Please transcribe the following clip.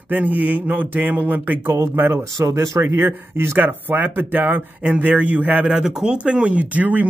then he ain't no damn Olympic gold medalist. So this right here, you just got to flap it down, and there you have it. Now, the cool thing when you do remove